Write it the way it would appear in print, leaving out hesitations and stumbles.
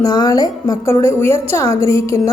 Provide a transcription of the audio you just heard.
നാളെ മക്കളുടെ ഉയർച്ച ആഗ്രഹിക്കുന്ന.